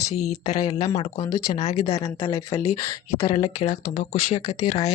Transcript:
ಈ ಥರ ಎಲ್ಲ ಮಾಡ್ಕೊಂಡು ಚೆನ್ನಾಗಿದ್ದಾರಂತ ಲೈಫಲ್ಲಿ. ಈ ಥರ ಎಲ್ಲ ಕೇಳೋಕೆ ತುಂಬ ಖುಷಿ ಆಕತಿ. ರಾಯ.